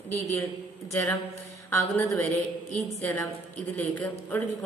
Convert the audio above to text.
രീതിയിൽ ജലം ആകുന്നതുവരെ ഈ ജലം ഇതിലേക്ക് ഒഴുകി.